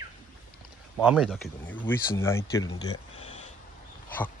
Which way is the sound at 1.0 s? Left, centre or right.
Centre.